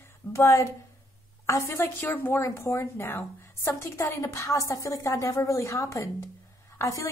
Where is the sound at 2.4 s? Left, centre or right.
Left.